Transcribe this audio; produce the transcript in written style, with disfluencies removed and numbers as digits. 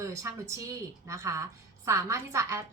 ช่างนุชชี่นะคะ สามารถที่จะ add